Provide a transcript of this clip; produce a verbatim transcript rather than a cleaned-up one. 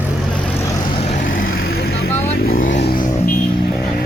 દબાવવાનું.